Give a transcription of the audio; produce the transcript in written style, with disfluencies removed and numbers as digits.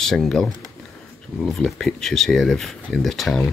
Single. Some lovely pictures here of in the town.